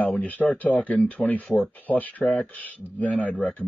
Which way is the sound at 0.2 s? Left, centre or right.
Left.